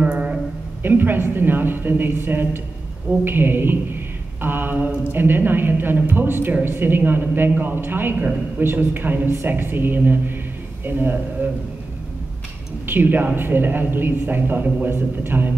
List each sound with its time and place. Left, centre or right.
0.0 s a sound: right
0.8 s speech: right
12.8 s speech: right